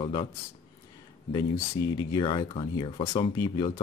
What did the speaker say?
Dots. Then you see the gear icon here. For some people, you'll